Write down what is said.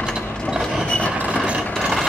(no speech)